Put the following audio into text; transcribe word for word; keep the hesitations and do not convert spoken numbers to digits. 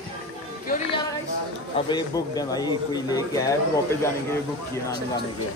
क्यों नहीं जा रहा गाइस? अब ये बुक है भाई, कोई लेके आया है, वापस जाने के लिए बुक किया, आने जाने के लिए।